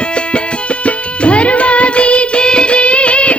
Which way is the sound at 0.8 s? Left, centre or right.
Left.